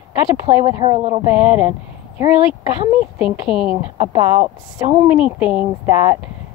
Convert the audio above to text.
Got to play with her a little bit, and it really got me thinking about so many things that